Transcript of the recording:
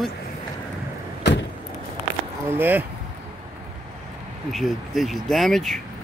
All there. There's your damage.